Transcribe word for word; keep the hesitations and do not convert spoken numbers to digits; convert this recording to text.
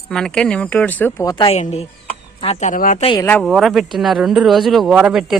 మనకి నిమటోడ్స్ పోతాయండి. ఆ తర్వాత ఇలా ఊరబెట్టిన రెండు రోజులు ఊరబెట్టిన.